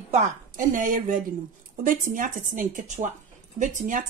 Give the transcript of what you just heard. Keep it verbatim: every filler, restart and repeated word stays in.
Ba ɛna ɛyɛ ready no, wobɛtumi atete ne nketewa, wobɛtumi.